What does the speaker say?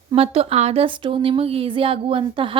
ಮತ್ತು ಆದಷ್ಟು ನಿಮಗೆ ಈಸಿ ಆಗುವಂತಹ.